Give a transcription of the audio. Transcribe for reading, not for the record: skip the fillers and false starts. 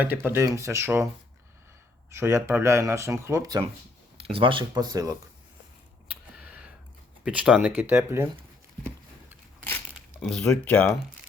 Давайте подивимося, що я відправляю нашим хлопцям з ваших посилок. Підштанники теплі, взуття.